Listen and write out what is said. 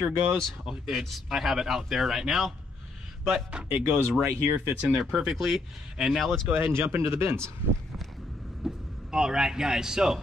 Goes. I have it out there right now, but it goes right here, fits in there perfectly. And now let's go ahead and jump into the bins. All right, guys, so